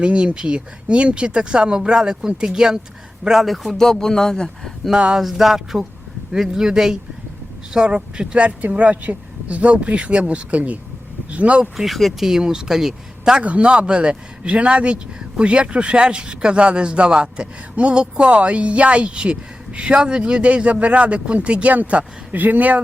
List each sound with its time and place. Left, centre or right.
0.0 s speech: right
3.4 s speech: centre
4.9 s speech: right
5.2 s music: centre
6.3 s speech: centre; by 11.7 s right
11.8 s music: centre
12.3 s speech: centre
13.4 s speech: right